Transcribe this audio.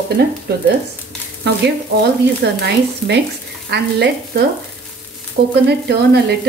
Coconut to this. Now give all these a nice mix and let the coconut turn a little.